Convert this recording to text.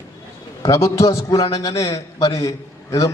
ప్రభుత్వ స్కూల్ అనగానే మరి ఏదో.